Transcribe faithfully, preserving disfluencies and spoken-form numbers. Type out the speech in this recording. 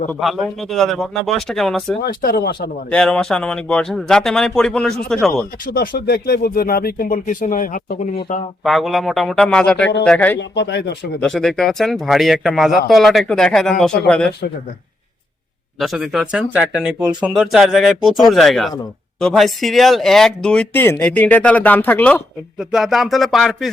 খুব ভালো উন্নত জাতের বকনা। বয়সটা কেমন আছে? বয়স তেরো মাস আনুমানিক। তেরো মাস আনুমানিক বয়স আছে। যাতে মানে পরিপূর্ণ সুস্থ সবল। একশো দর্শক দেখলেই বুঝবে, নাভি কম্বল কিছু নাই, হাত পা কোনো মোটা। পাগুলা মোটা মোটা, মাজাটা একটু দেখাই। লম্বা তাই দর্শকের। দর্শক দেখতে পাচ্ছেন ভারী একটা মাজা, হ্যাঁ। তলাটা একটু দেখাই দেন দর্শক ভাইদের। দর্শকের দেখ। দর্শক দেখতে পাচ্ছেন চারটা নিপুল সুন্দর, চার জায়গায় প্রচুর জায়গা। ভালো। তো ভাই সিরিয়াল এক দুই তিন, এই তিনটায় তাহলে দাম থাকলো? দা- দাম তাহলে পার পিস।